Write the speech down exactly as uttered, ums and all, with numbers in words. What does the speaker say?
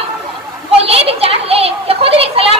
वो ये भी जान लें कि खुद भी सलाम।